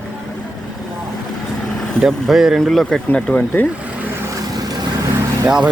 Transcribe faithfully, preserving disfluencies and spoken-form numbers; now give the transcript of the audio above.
డెబ్భై రెండులో కట్టినటువంటి యాభై.